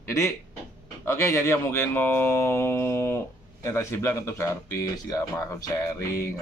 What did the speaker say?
Jadi oke, jadi yang mungkin mau yang tadi saya bilang untuk servis, segala macam sharing.